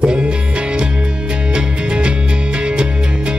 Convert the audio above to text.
Birth.